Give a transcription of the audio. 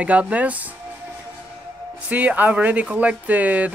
I got this. See, I've already collected